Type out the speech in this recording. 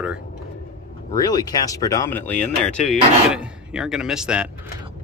Really cast predominantly in there too. You aren't gonna miss that.